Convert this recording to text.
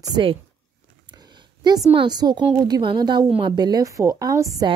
This man so come go give another woman belle for outside.